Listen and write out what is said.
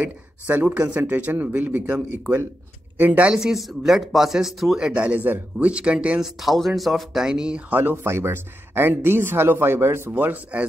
Solute concentration will become equal. In dialysis, blood passes through a dialyzer which contains thousands of tiny hollow fibers, and these hollow fibers works as